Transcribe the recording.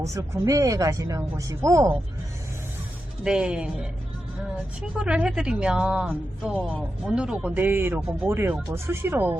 옷을 구매해 가시는 곳이고, 네, 친구를 해드리면 또 오늘 오고 내일 오고 모레 오고 수시로.